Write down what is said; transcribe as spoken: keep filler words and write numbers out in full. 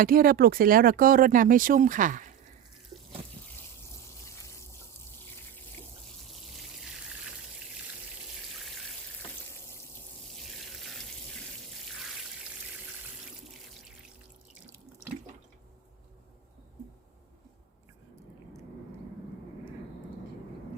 ที่เราปลูกเสร็จแล้วเราก็รดน้ำให้ชุ่มค่ะ